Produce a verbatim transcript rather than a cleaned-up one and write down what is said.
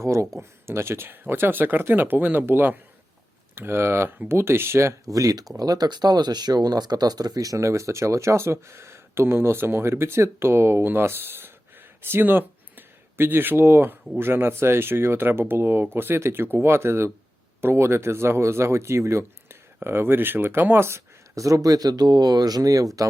Року. Значить, оця вся картина повинна була е, бути ще влітку. Але так сталося, що у нас катастрофічно не вистачало часу. То ми вносимо гербіцид, то у нас сіно підійшло уже на це, що його треба було косити, тюкувати, проводити заготівлю. Е, Вирішили КАМАЗ зробити до жнив. Там.